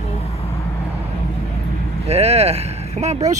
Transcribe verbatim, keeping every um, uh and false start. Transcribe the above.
Yeah. Come on, bro.